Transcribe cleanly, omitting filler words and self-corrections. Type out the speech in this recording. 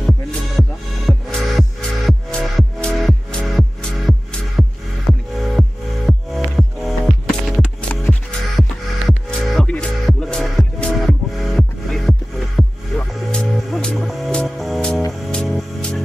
Bend பண்ணுறது தான் அடுத்த ப்ராசஸ். கட் பண்ணிக்கலாம்.